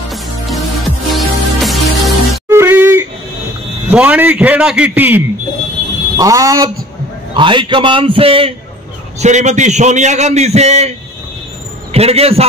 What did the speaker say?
पूरी भवानी खेड़ा की टीम आज हाईकमान से, श्रीमती सोनिया गांधी से, खड़गे साहब।